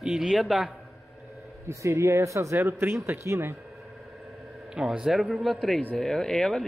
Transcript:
Iria dar. Que seria essa 0,30 aqui, né? Ó, 0,3, é ela ali.